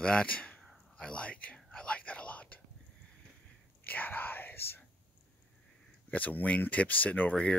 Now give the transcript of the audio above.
That I like. I like that a lot. Cat eyes. We got some wing tips sitting over here.